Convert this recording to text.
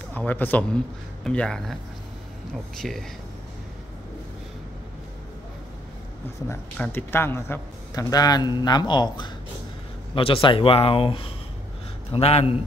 เอาไว้ผสมน้ำยานะฮะ โอเค ลักษณะการติดตั้งนะครับทางด้านน้ำออก เราจะใส่วาล์ว ทางด้าน